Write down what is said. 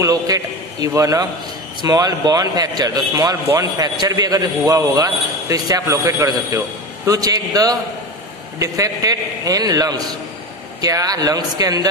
Locate even a small bone fracture, तो small bone fracture भी अगर हुआ होगा तो इससे आप लोकेट कर सकते हो। To check the defected in lungs, क्या लंग्स के अंदर।